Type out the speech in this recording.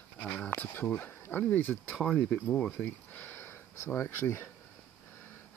To pull it. It only needs a tiny bit more, I think. So I actually